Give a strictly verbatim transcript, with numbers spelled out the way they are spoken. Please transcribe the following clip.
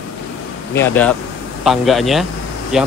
Ini ada tangganya. Yang